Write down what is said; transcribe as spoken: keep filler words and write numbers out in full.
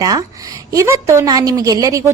ಇವತ್ತು ನಾನು ನಿಮಗೆಲ್ಲರಿಗೂ.